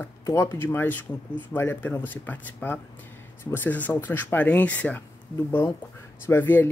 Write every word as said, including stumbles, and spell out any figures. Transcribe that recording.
Top demais esse concurso, vale a pena você participar. Se você acessar o Transparência do banco, você vai ver ali.